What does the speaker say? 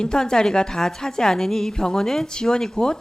인턴 자리가 다 차지 않으니 이 병원은 지원이 곧